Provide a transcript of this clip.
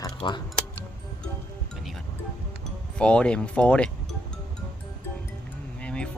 อัดวะ อันนี้ก่อน โฟเดมึงโฟเด แม่ไม่โฟ